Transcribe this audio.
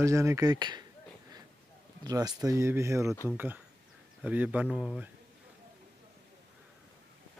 जाने का एक रास्ता ये भी है औरतों का, अब ये बंद हुआ है।